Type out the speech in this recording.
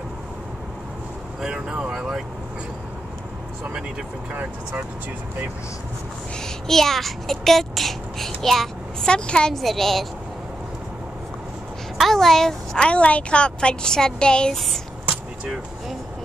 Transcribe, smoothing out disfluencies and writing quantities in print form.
I don't know. I like so many different kinds. It's hard to choose a favorite. Yeah, good. Yeah, sometimes it is. I like hot fudge sundaes. Me too.